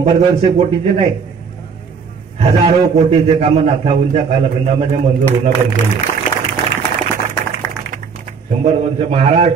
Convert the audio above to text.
100-200 कोटीचे नाही, हजारो कोटीचे कामं नाथाभाऊंच्या कालखंडामध्ये मंजूर होणं बंद केले. 100-200 महाराष्ट्र.